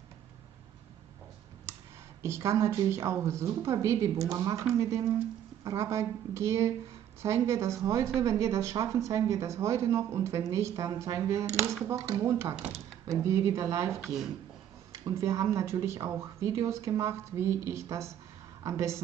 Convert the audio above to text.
Ich kann natürlich auch super Babyboomer machen mit dem Rubbergel. Zeigen wir das heute, wenn wir das schaffen, zeigen wir das heute noch und wenn nicht, dann zeigen wir nächste Woche Montag, wenn wir wieder live gehen. Und wir haben natürlich auch Videos gemacht, wie ich das am besten